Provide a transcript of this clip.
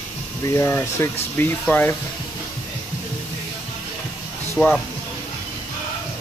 VR6 B5 swap.